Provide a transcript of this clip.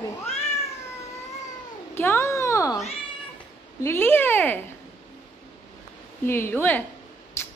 क्या लिली है? लीलू है।